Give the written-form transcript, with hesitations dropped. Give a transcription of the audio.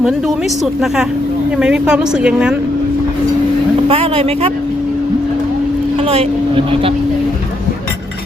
เหมือนดูไม่สุดนะคะยังไม่มีความรู้สึกอย่างนั้น ป๊าอร่อยไหมครับ อร่อย ไหมครับ